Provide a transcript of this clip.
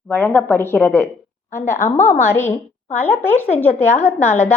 வழங்கப்படுகிறது. அந்த அம்மா மாதிரி பல பேர் செஞ்ச தியாகத்தினால தான்.